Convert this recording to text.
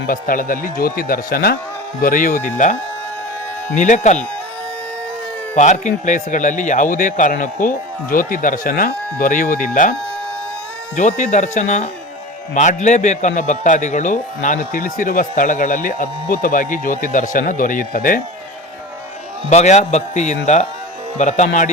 ಎಂಬ ಸ್ಥಳದಲ್ಲಿ ಜ್ಯೋತಿ ದರ್ಶನ ದೊರೆಯುವುದಿಲ್ಲ. ನಿಲೆಕಲ್ ಪಾರ್ಕಿಂಗ್ ಪ್ಲೇಸ್ಗಳಲ್ಲಿ ಯಾವುದೇ ಕಾರಣಕ್ಕೂ ಜ್ಯೋತಿ ದರ್ಶನ ದೊರೆಯುವುದಿಲ್ಲ. ಜ್ಯೋತಿ ದರ್ಶನ ಮಾಡಲೇಬೇಕನ್ನೋ ಭಕ್ತಾದಿಗಳು ನಾನು ತಿಳಿಸಿರುವ ಸ್ಥಳಗಳಲ್ಲಿ ಅದ್ಭುತವಾಗಿ ಜ್ಯೋತಿ ದರ್ಶನ ದೊರೆಯುತ್ತದೆ. ಭಯ ಭಕ್ತಿಯಿಂದ ವ್ರತ ಮಾಡಿ.